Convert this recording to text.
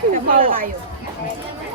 แซลมอนละลายอยู่